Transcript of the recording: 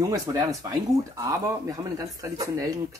Junges, modernes Weingut, aber wir haben einen ganz traditionellen